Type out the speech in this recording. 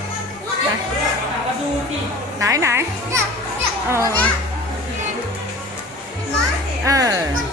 ไหนไหน ไหน เออ เออ